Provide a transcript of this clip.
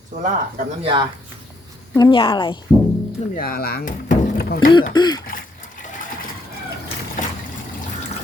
โซล่ากับน้ำยา น้ำยาอะไร น้ำยาล้างห้องเครื่อง